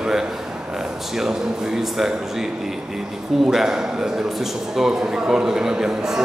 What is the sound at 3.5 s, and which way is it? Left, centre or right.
A man's voice, centre.